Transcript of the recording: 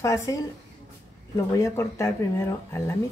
Fácil, lo voy a cortar primero a la mitad.